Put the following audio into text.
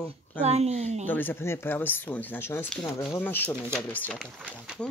Planine. Dobro, iza planine pojavilo se sunce. Znači, ono su na vrhovima šume. Dobro si rekla tako.